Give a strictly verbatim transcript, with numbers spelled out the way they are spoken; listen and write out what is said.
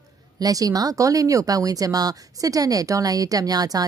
လက်ရှိမှာ ကောလင်းမြို့ပတ်ဝန်းကျင်မှာ စစ်တပ်နဲ့တော်လှန်ရေးတပ်များကြား